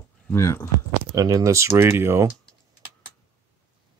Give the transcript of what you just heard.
Yeah. And in this radio,